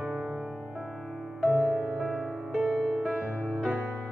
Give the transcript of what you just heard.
(no speech)